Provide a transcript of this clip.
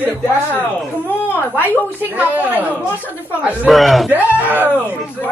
Sit down. Come on. Why you always taking my phone like you want something from me? Bruh. Down.